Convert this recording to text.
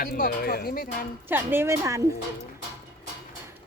ที่บอกช็อตนี้ไม่ทัน ช็อตนี้ไม่ทัน